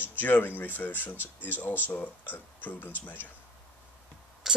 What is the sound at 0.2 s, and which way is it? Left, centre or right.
Speech, left.